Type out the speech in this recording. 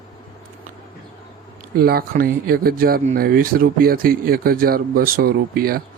લાખણી 1020 રૂપિયાથી 1200 રૂપિયા.